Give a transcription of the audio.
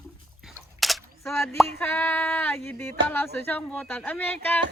สวัสดีค่ะ ยินดีต้อนรับสู่ช่องโบตันอเมริกา